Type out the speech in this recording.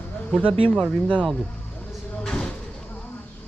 Burada BİM var. BİM'den aldım.